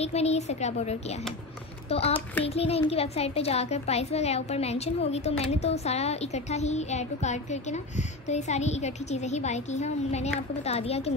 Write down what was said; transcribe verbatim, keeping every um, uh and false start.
एक मैंने ये स्क्रब ऑर्डर किया है। तो आप देख लेना इनकी वेबसाइट पे जाकर, प्राइस वगैरह ऊपर मेंशन होगी। तो मैंने तो सारा इकट्ठा ही add to cart करके ना, तो ये सारी इकट्ठी चीज़ें ही बाय की हैं। मैंने आपको बता दिया कि।